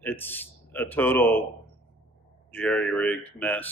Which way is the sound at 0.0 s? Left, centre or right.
Centre.